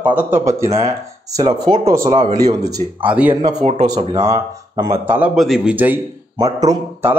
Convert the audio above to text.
படத்தை பற்றின சில ஃபோட்டோஸ் எல்லாம் வெளியே வந்துச்சு. அது என்ன ஃபோட்டோஸ் அப்படின்னா, நம்ம தளபதி விஜய் மற்றும் தல